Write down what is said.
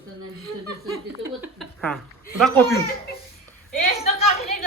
हा, दाखवा पिऊन. ए.